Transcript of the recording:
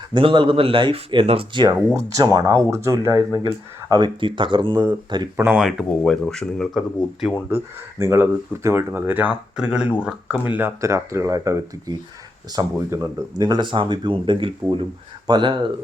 നിങ്ങൾ നൽകുന്ന ലൈഫ് എനർജിയാണ്, ഊർജ്ജമാണ്. ആ ഊർജ്ജം ഇല്ലായിരുന്നെങ്കിൽ ആ വ്യക്തി തകർന്ന് തരിപ്പണമായിട്ട് പോകുമായിരുന്നു. പക്ഷെ നിങ്ങൾക്കത് ബോധ്യമുണ്ട്, നിങ്ങളത് കൃത്യമായിട്ട് നൽകുക. രാത്രികളിൽ ഉറക്കമില്ലാത്ത രാത്രികളായിട്ട് ആ വ്യക്തിക്ക് സംഭവിക്കുന്നുണ്ട്. നിങ്ങളുടെ സാമീപ്യം ഉണ്ടെങ്കിൽ പോലും പല